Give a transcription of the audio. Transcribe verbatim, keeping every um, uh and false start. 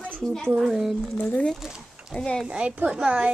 Trooper and another guy. And then I put my